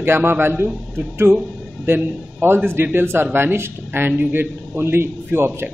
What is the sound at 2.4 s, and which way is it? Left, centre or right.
A man's voice, right.